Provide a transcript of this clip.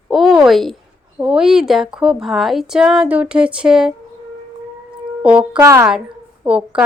ওই, ওই দেখো ভাই চাঁদ উঠেছে। ওকার, ওকার।